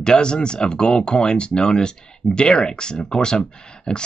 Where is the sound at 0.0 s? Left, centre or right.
Left.